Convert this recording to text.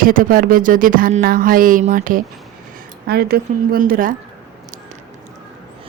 খেতে পারবে যদি ধান না হয় এই মাঠে। আর দেখুন বন্ধুরা।